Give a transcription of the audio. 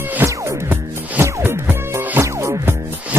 (no speech)